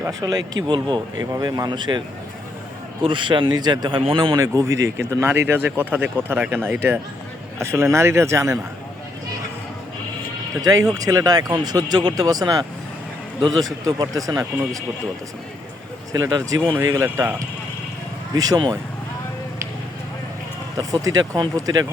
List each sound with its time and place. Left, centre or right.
0.1 s speech: right
0.7 s speech: right
1.2 s speech: right
3.0 s speech: right
4.4 s speech: right
5.2 s speech: right
7.6 s speech: right
10.6 s speech: right
13.8 s speech: right
16.3 s speech: right
16.8 s speech: right
18.3 s speech: right
20.7 s speech: right